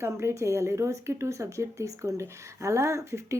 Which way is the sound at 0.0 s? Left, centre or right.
Right.